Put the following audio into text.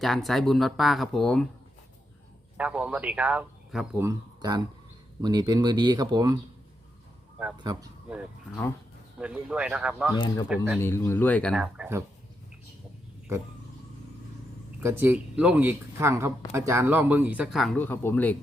จารย์สายบุญวัดป่าครับผม ครับผมสวัสดีครับ ครับผมอาจารย์ มื้อนี้เป็นมื้อดีครับผม ครับ ครับ เอา เงินด้วยนะครับเนาะ แม่นครับผมมื้อนี้มือรวยกัน ครับ ครับ ก็จิลงอีกครั้งครับ อาจารย์ลองเบิ่งอีกสักครั้งดูครับผมเลข